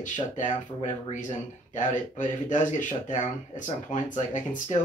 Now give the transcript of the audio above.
Shut down for whatever reason, doubt it, but if it does get shut down at some point, it's like I can still